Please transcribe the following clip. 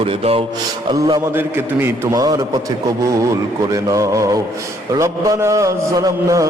করে দাও। আল্লাহ, আমাদেরকে তুমি তোমার পথে কবুল করে নাও। রব্বানা যালামনা।